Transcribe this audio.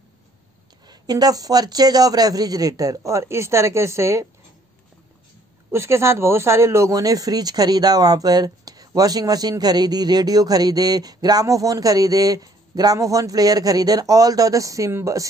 In the purchase of refrigerator, और इस तरीके से उसके साथ बहुत सारे लोगों ने फ्रिज खरीदा, वहाँ पर वॉशिंग मशीन खरीदी, रेडियो खरीदे, ग्रामोफोन खरीदे, ग्रामोफोन प्लेयर खरीदे, all the.